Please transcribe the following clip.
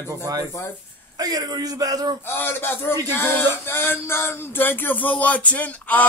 9.5. I gotta go use the bathroom. Oh, the bathroom. You can close up. And thank you for watching.